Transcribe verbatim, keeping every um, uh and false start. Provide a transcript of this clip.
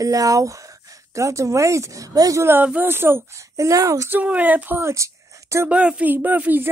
And now, got the Reigns. Reigns with a reversal. And now, Superman punch to Murphy. Murphy's.